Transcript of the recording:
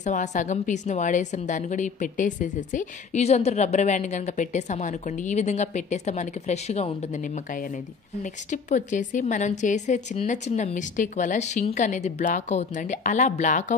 ఆ సగం పీస్ని వాడేసిన దాన్ని కూడా పెట్టేసేసేసి యూజ్ అంతా రబ్బర్ బ్యాండ్ కనుక పెట్టేసాము అనుకోండి, ఈ విధంగా పెట్టేస్తే మనకి ఫ్రెష్గా ఉంటుంది నిమ్మకాయ అనేది. నెక్స్ట్ టిప్ వచ్చేసి మనం చేసే చిన్న చిన్న మిస్టేక్ వల్ల షింక్ అనేది బ్లాక్ అవుతుందండి. అలా బ్లాక్